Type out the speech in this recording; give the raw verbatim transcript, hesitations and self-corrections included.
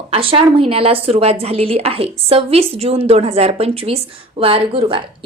आषाढ महिन्याला सुरुवात झालेली आहे. सव्वीस जून दोन हजार पंचवीस, वार गुरुवार.